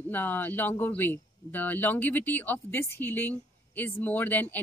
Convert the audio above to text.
longer way. The longevity of this healing is more than